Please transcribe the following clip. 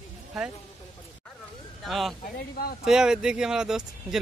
है। हाँ तो यार देखिए हमारा दोस्त।